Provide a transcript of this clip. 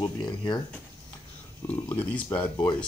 Will be in here. Ooh, look at these bad boys.